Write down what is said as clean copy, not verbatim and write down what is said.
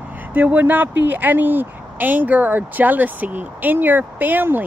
There will not be any anger or jealousy in your family.